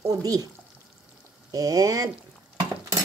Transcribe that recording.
Odi. And